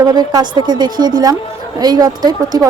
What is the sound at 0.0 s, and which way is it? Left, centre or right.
A woman's voice, right.